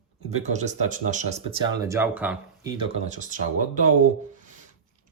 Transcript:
Wykorzystać nasze specjalne działka i dokonać ostrzału od dołu.